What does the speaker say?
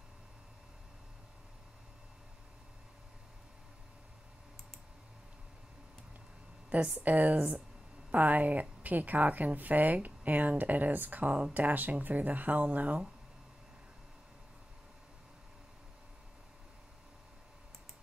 This is by Peacock and Fig, and it is called Dashing Through the Hell No.